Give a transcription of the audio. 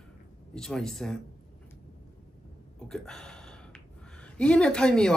1万1000円。 OK。いいね、タイミーは。